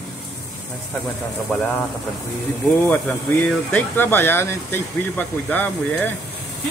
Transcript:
Mas você tá aguentando trabalhar, tá tranquilo? De boa, tranquilo. Tem que trabalhar, né? Tem filho para cuidar, mulher.